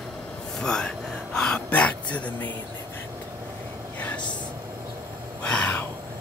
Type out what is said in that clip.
But back to the main event. Yes. Wow.